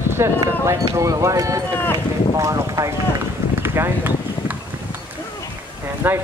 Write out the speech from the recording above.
Consistent laps all the way, just at their final pace of the game. And they